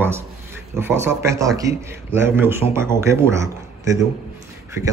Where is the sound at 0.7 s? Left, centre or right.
Centre.